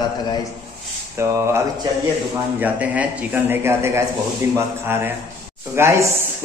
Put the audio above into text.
था गाइस। तो अभी चलिए दुकान जाते हैं, चिकन लेके आते हैं गाइस, बहुत दिन बाद खा रहे हैं। तो गाइस।